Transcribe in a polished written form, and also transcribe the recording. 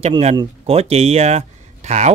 100.000 của chị Thảo.